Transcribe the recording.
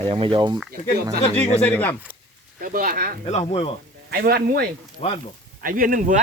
ยังไม่ยอม สกินยิงมาใส่ดิกลำ เบอร์ฮะ ไอ้หล่อมวยบ่ ไอ้เบิร์นมวย ว่านบ่ ไอ้เวียนหนึ่งเบือ